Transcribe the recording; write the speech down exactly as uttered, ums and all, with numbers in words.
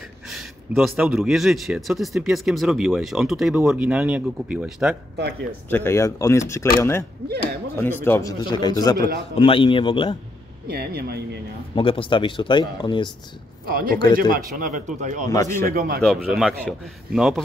Dostał drugie życie. Co ty z tym pieskiem zrobiłeś? On tutaj był oryginalnie, jak go kupiłeś, tak? Tak jest. Czekaj, jak on jest przyklejony? On Nie, możesz go jest dobrze, to czekaj, to zapro... On ma imię w ogóle? Nie, nie ma imienia. Mogę postawić tutaj? Tak. On jest O, niech pokryty. Będzie Maksio, nawet tutaj, o, Maksio. Nazwijmy go Maksio. Dobrze, Maksio. No,